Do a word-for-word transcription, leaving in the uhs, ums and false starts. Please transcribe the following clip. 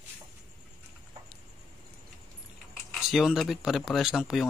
Si Honda Beat, pare-pares lang po yung